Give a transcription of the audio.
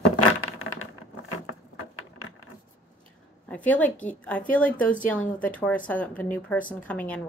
I feel like those dealing with the Taurus have a new person coming in.